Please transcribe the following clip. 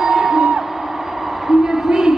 Y me fui.